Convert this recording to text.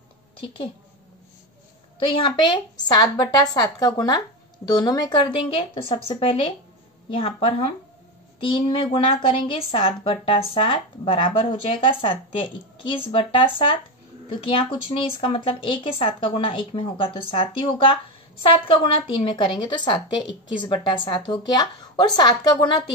ठीक है, तो यहाँ पे 7/7 का गुणा दोनों में कर देंगे। तो सबसे पहले यहाँ पर हम 3 में गुणा करेंगे, 7/7 बराबर हो जाएगा 7 21/7, क्योंकि यहाँ कुछ नहीं, इसका मतलब 1 के 7 का गुणा 1 में होगा तो 7 ही होगा। 7 का गुणा 3 में करेंगे तो 7 21/7 हो गया, और 7 का गुणा 3।